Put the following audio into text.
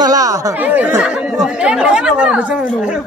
అలా.